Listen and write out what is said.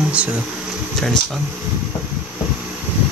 So turn this on.